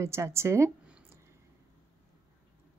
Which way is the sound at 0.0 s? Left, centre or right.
Right.